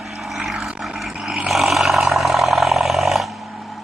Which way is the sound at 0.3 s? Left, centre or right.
Centre.